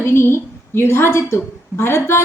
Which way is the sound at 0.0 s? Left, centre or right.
Left.